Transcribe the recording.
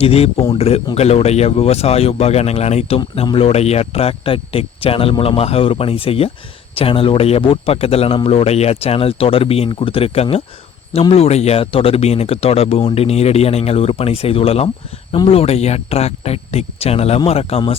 இதே போன்று உங்களுடைய விவசாய உபகரணங்கள் அனைத்தும் நம்மளுடைய tractor tech channel மூலமாக விற்பனை செய்ய சேனலுடைய போட் பக்கத்தில் நம்மளுடைய சேனல் தொடர்பு எண் கொடுத்துருக்காங்க. நம்மளுடைய தொடர்பு எண்ணுக்கு தொடர்பு கொண்டு நேரடியாக நீங்கள் விற்பனை செய்து கொள்ளலாம். நம்மளுடைய டிராக்டர் டெக் சேனலை மறக்காமல்.